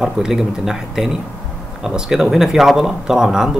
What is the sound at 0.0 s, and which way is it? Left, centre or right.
Speech, centre.